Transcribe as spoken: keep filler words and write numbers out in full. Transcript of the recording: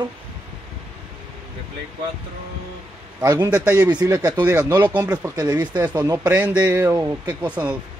De Play cuatro. ¿Algún detalle visible que tú digas, no lo compres porque le viste esto, no prende o qué cosa?